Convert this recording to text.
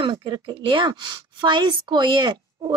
நமக்கு இருக்கு இல்லையா? 5 ஸ்கொயர்.